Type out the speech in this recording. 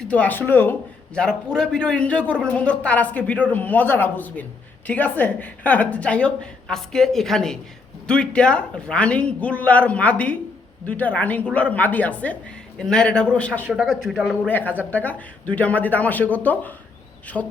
তো আসলেও যারা পুরো ভিডিও এনজয় করবেন বন্ধু, তার আজকে ভিডিওর মজাটা বুঝবেন, ঠিক আছে? যাই হোক, আজকে এখানে দুইটা রানিং গুল্লার মাদি, দুইটা রানিং গুল্লার মাদি আছে। নাইরাটা পুরো 700 টাকা, চুইটাল পুরো 1000 টাকা। দুইটা মাদি দাম আসে কত?